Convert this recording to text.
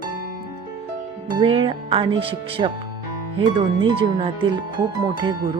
वेळ आणि शिक्षक हे दोन्ही जीवनातील खूप मोठे गुरु.